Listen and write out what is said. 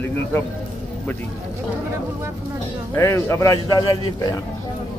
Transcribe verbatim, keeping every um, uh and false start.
लेकिन सब बटी। ए अपराजिता जी यहाँ।